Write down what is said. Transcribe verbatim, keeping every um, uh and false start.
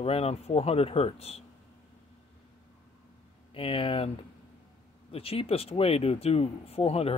Ran on four hundred hertz. And the cheapest way to do four hundred